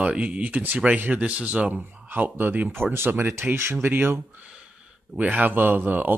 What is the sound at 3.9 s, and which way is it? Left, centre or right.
Speech, right.